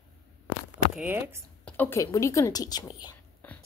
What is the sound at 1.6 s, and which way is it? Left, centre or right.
Speech, centre.